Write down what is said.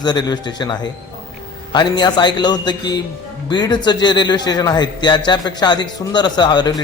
Railway station आहे. आणि मी असं ऐकलं होतं की बीडचं जे रेल्वे स्टेशन आहे त्याच्यापेक्षा अधिक सुंदर असं रेल्वे.